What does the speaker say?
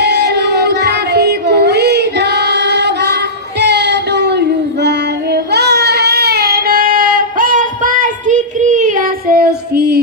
Pelo tráfico e droga, tendo os jovens morrendo. Os pais que criam seus filhos.